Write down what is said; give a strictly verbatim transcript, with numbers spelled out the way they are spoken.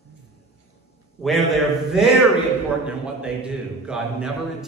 Where they're very important in what they do, God never intended.